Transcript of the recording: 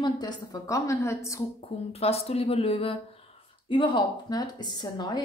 Jemand, der aus der Vergangenheit zurückkommt, was du, lieber Löwe, überhaupt nicht. Es ist ein neuer.